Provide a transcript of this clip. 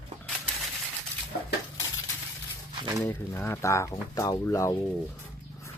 และนี่คือหน้าตาของเตาเรา